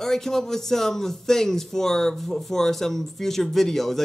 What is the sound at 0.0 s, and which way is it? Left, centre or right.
Speech, centre.